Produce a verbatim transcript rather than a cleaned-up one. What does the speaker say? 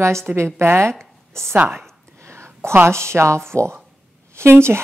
Right step back, side, quad shuffle, hinge.